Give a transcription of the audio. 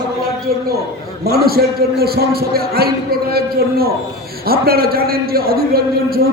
বলার জন্য, মানুষের জন্য, সংসদে আইন প্রণয়ের জন্য। আপনারা জানেন যে অধীর রঞ্জন।